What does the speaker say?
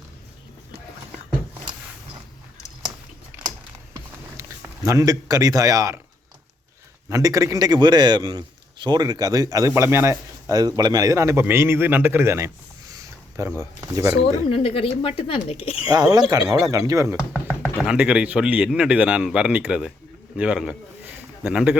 நண்டுக்கறி தயார். நண்டுக்கறிக்கு இன்றைக்கு வேறு சோறு இருக்குது. அது பழமையான இது. நான் இப்போ மெயின் இது நண்டுக்கறி தானே. பாருங்க, இங்கே பாருங்க. சோறும் நண்டு கறியும் மட்டும்தான் இன்னைக்கு. அவ்வளோ காணும், அவ்வளோ காணும். இங்கே பாருங்க, இந்த நண்டுக்கறி சொல்லி என்னடி இதை நான் வர்ணிக்கிறது. இங்கே பாருங்க, இந்த நண்டுக்கறி.